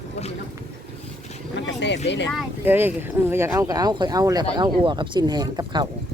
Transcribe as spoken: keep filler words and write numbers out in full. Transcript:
มันก็แซ่บได้แหละ เอ้ยเอออยากเอาก็เอาค่อยเอาแหละค่อยเอาอัวกับสิ้นแห้งกับข้าว